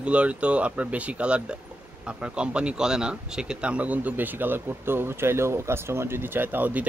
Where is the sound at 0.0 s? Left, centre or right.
Centre.